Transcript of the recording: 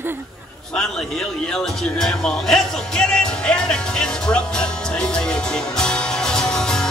Finally, he'll yell at your grandma, Ethel, get in here, the kids broke the TV again.